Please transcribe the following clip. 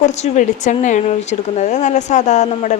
കുറച്ച് വെളിച്ചെണ്ണയാണ് ഒഴിച്ചെടുക്കുന്നത്. നല്ല സാധാ നമ്മുടെ